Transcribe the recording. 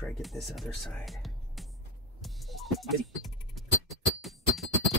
I get this other side.